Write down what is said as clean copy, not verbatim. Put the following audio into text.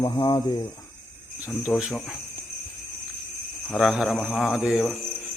మహాదేవ. సంతోషం. హర హర మహాదేవ.